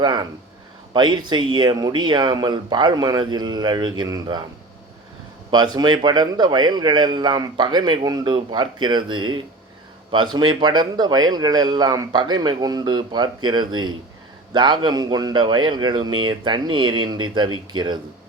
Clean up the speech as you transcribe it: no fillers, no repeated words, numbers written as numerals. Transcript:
பயிர் செய்ய முடியாமல் பாழ்மனதில் அழுகின்றான். பசுமை படர்ந்த வயல்களெல்லாம் பகைமை கொண்டு பார்க்கிறது. பசுமை படர்ந்த வயல்களெல்லாம் பகைமை கொண்டு பார்க்கிறது. தாகம் கொண்ட வயல்களுமே தண்ணீரின்றி தவிக்கிறது.